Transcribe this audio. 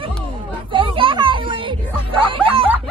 Take it, Haley. Take it.